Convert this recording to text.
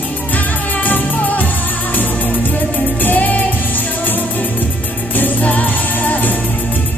I am one with an angel desire.